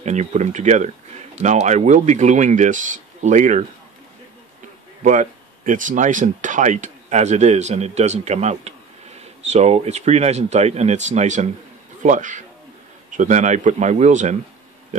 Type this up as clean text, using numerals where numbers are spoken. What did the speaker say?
And you put them together. Now I will be gluing this later, but it's nice and tight as it is, and it doesn't come out. So it's pretty nice and tight, and it's nice and flush. So then I put my wheels in.